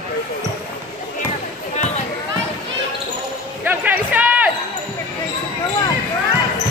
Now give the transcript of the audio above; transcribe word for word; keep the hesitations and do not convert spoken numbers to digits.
Go, Kason!